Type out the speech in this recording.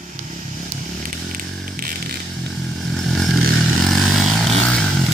(no speech)